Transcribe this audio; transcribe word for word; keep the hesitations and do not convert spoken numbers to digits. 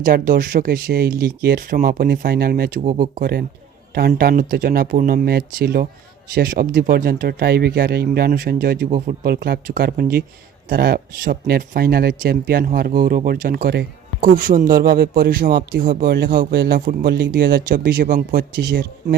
হাজার দর্শক এসে এই লিগের সমাপনী ফাইনাল ম্যাচ উপভোগ করেন। টান টান উত্তেজনাপূর্ণ ম্যাচ ছিল। শেষ অবধি পর্যন্ত টাইব্রেকারে ইমরান হোসেন জয় যুব ফুটবল ক্লাব চুকারপুঞ্জি তারা স্বপ্নের ফাইনালে চ্যাম্পিয়ন হওয়ার গৌরব অর্জন করে। খুব সুন্দরভাবে পরিসমাপ্তি হয় বড়লেখা উপজেলা ফুটবল লীগ দুই হাজার চব্বিশ এবং পঁচিশের।